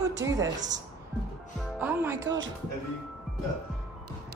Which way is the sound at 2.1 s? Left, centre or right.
Right.